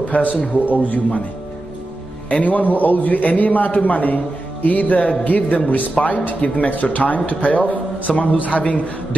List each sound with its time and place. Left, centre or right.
0.1 s a man's voice: left
2.2 s a man's voice: left
6.7 s a man's voice: left